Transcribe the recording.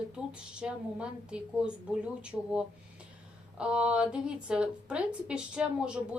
Тут ще момент якогось болючого. Дивіться, в принципі, ще може бути.